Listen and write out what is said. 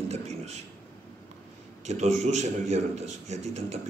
Ταπείνωση. Και το ζούσε ο γέροντας, γιατί ήταν ταπεινός.